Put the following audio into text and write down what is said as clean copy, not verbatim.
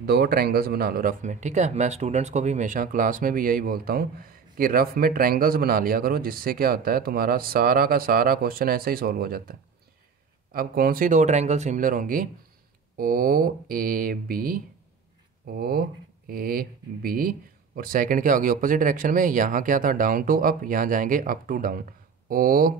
दो ट्रायंगल्स बना लो रफ में, ठीक है। मैं स्टूडेंट्स को भी हमेशा क्लास में भी यही बोलता हूँ कि रफ में ट्रायंगल्स बना लिया करो, जिससे क्या होता है तुम्हारा सारा का सारा क्वेश्चन ऐसे ही सॉल्व हो जाता है। अब कौन सी दो ट्रायंगल सिमिलर होंगी, OAB, OAB, और सेकंड क्या होगी अपोजिट डायरेक्शन में, यहाँ क्या था down to up, यहाँ जाएंगे up to down, O।